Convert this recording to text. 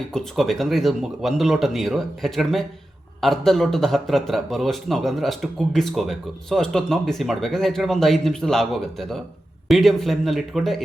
ಕುದಿಸ್ಕೋಬೇಕಂದ್ರೆ ಇದು ಒಂದು ಲೋಟ ನೀರು ಹೆಚ್ಚು ಕಡಿಮೆ ಅರ್ಧ ಲೋಟದ ಹತ್ರ ಹತ್ರ ಬರುವಷ್ಟು ನಾವು ಅಂದರೆ ಅಷ್ಟು ಕುಗ್ಗಿಸ್ಕೋಬೇಕು. ಸೊ ಅಷ್ಟೊತ್ತು ನಾವು ಬಿಸಿ ಮಾಡಬೇಕಾದ್ರೆ ಹೆಚ್ಚು ಕಡಿಮೆ ಒಂದು 5 ನಿಮಿಷದಲ್ಲಿ ಆಗೋಗುತ್ತೆ ಅದು. ಮೀಡಿಯಮ್ ಫ್ಲೇಮ್ನಲ್ಲಿ ಇಟ್ಕೊಂಡೆ.